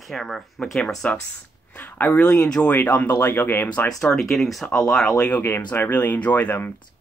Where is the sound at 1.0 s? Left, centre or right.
Left.